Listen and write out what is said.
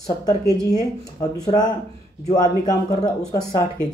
70 kg है और दूसरा जो आदमी काम कर रहा है उसका 60 kg।